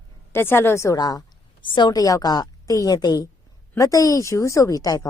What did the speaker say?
တစ်ချက်လွှတ်ဆိုတာစုန်းတယောက်ကသေရင်သေမသေရင်ယူဆိုပြီးတိုက်သွား။